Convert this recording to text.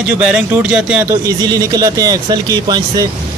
जो बैरिंग टूट जाते हैं तो इजीली निकल आते हैं एक्सल की पंच से।